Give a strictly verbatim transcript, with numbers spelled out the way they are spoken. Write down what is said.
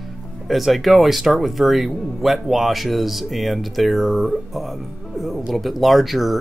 As I go, I start with very wet washes, and they're uh, a little bit larger.